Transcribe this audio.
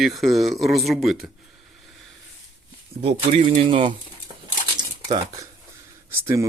Їх розробити. Бо порівняно так з тими.